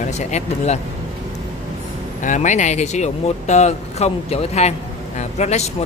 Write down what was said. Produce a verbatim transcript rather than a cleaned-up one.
Nó sẽ ép đinh lên. À, máy này thì sử dụng motor không chổi than, à, brushless.